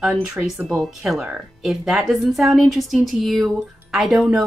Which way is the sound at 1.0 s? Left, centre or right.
Centre.